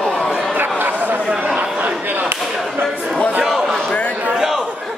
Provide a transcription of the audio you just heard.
Yo, yo.